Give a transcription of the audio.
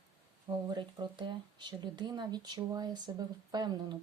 Говорить про те, що людина відчуває себе впевнено.